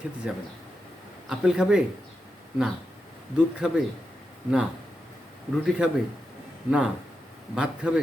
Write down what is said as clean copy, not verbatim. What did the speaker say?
খেতে যাবে না। আপেল খাবে না, দুধ খাবে না, রুটি খাবে না, ভাত খাবে।